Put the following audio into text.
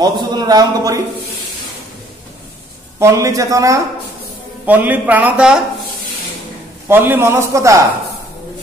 ମଧୁସୂଦନ ରାଓଙ୍କ ପରି ପଲ୍ଲୀ ଚେତନା, ପଲ୍ଲୀ ପ୍ରାଣତା, ପଲ୍ଲୀ ମନସ୍କତା।